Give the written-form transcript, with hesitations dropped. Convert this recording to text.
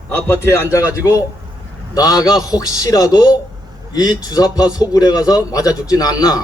아파트에 앉아가지고 나가 혹시라도 이 주사파 소굴에 가서 맞아 죽진 않나.